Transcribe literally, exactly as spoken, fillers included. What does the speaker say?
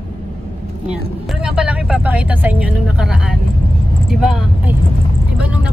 Yan. Meron nga pala ipapakita sa inyo nung nakaraan. Di ba? Ay, di ba nung